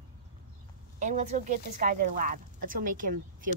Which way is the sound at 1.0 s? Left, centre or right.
Centre.